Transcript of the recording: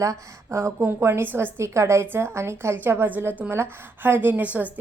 कुंकवानी स्वस्तिक काढायचं आणि खालच्या बाजूला तुम्हाला हळदीने स्वस्तिक.